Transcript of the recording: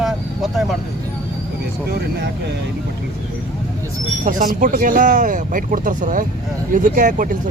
ಒತ್ತಾಯ ಮಾಡ್ತೀವಿ. ಸರ್, ಸಣ್ಣ ಪುಟ್ಟಕ್ಕೆಲ್ಲ ಬೈಟ್ ಕೊಡ್ತಾರೆ ಸರ್, ಇದಕ್ಕೆ ಯಾಕೆ ಕೊಟ್ಟಿಲ್ಲ ಸರ್?